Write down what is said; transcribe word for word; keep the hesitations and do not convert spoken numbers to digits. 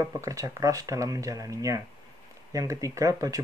Bekerja keras dalam menjalaninya. Yang ketiga, baju.